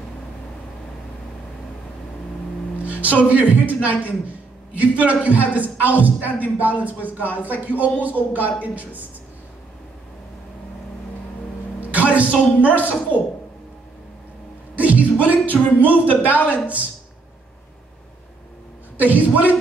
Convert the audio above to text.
So if you're here tonight and you feel like you have this outstanding balance with God, it's like you almost owe God interest. God is so merciful that he's willing to remove the balance, that he's willing